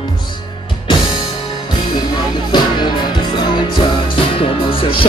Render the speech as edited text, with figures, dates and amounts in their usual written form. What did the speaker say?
Bin ein Gefangener des Alltags, komm aus der